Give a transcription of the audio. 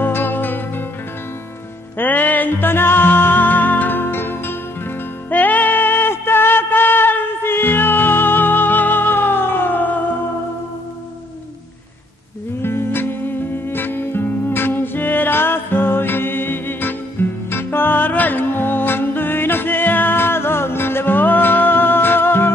Entonar esta canción. Villera soy, corro el mundo y no sé a dónde voy.